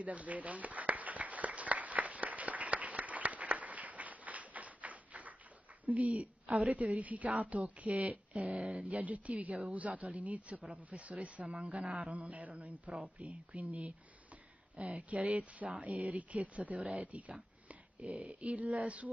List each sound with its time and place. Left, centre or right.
0.0 s a sound: right
5.9 s a man's voice: right
8.5 s speech: right
8.8 s a man's voice: right